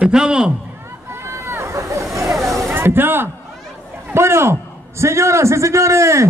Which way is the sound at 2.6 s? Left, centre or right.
Right.